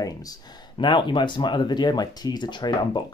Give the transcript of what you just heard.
Games. Now, you might have seen my other video, my teaser trailer unboxing.